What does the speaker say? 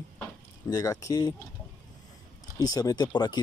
Llega aquí y se mete por aquí.